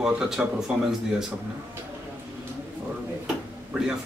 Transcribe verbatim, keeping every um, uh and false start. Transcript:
बहुत अच्छा परफॉर्मेंस दिया सबने और बढ़िया।